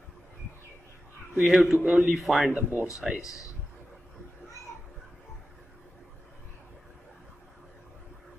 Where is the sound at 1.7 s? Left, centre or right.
Centre.